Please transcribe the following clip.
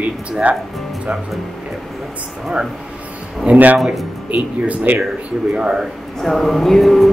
To that. So I was like, yeah, that's the arm. And now, like 8 years later, here we are. So you